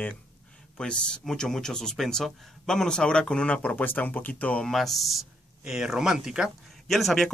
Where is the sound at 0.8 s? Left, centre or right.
Centre.